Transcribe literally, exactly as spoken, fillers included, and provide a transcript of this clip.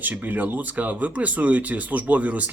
Чи біля Луцька, виписують службові розслідування.